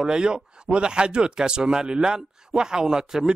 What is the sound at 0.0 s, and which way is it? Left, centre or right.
Speech, centre.